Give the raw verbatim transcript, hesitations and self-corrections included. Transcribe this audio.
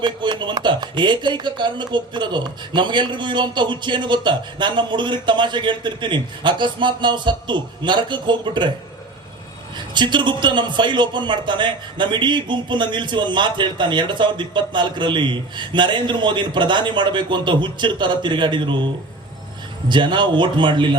ಬೇಕು ಎನ್ನುವಂತ ಏಕೈಕ ಕಾರಣಕ್ಕೆ ಹೋಗ್ತಿರೋದು. ನಮಗೆಲ್ರಿಗೂ ಇರುವಂತ ಹುಚ್ಚೇನು ಗೊತ್ತಾ? ನಾನು ನಮ್ಮ ಹುಡುಗರಿಗೆ ತಮಾಷೆಗೆ ಹೇಳ್ತಿರ್ತೀನಿ, ಅಕಸ್ಮಾತ್ ನಾವು ಸತ್ತು ನರಕಕ್ಕೆ ಹೋಗ್ಬಿಟ್ರೆ ಚಿತ್ರಗುಪ್ತ ನಮ್ಮ ಫೈಲ್ ಓಪನ್ ಮಾಡ್ತಾನೆ, ನಮ್ಮ ಇಡೀ ಗುಂಪನ್ನ ನಿಲ್ಸಿ ಒಂದ್ ಮಾತು ಹೇಳ್ತಾನೆ, ಎರಡ್ ಸಾವಿರದ ಇಪ್ಪತ್ನಾಲ್ಕರಲ್ಲಿ ನರೇಂದ್ರ ಮೋದಿನ ಪ್ರಧಾನಿ ಮಾಡಬೇಕು ಅಂತ ಹುಚ್ಚರ ತರ ತಿರುಗಾಡಿದ್ರು, ಜನ ವೋಟ್ ಮಾಡ್ಲಿಲ್ಲ.